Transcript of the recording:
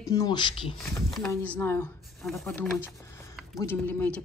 Ножки. Я не знаю, надо подумать, будем ли мы эти.